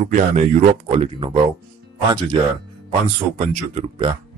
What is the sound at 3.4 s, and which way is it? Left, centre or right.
Speech, right.